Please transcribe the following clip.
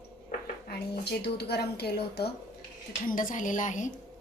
आणि जे दूध गरम केलं होतं ते थंड झालेलं आहे.